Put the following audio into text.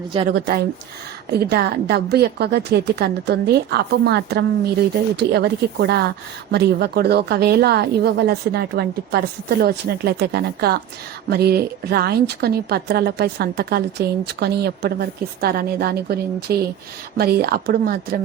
జరుగుతాయి. డబ్బు ఎక్కువగా చేతికి అందుతుంది. అప్పు మాత్రం మీరు ఇటు ఎవరికి కూడా మరి ఇవ్వకూడదు. ఒకవేళ ఇవ్వవలసినటువంటి పరిస్థితులు వచ్చినట్లయితే కనుక మరి రాయించుకొని పత్రాలపై సంతకాలు చేయించుకొని ఎప్పటి వరకు ఇస్తారనే దాని గురించి మరి అప్పుడు మాత్రమే.